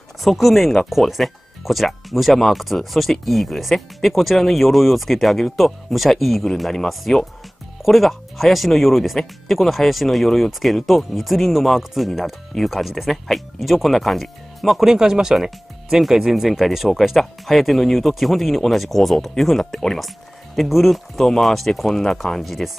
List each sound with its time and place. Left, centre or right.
0.2 s speech: centre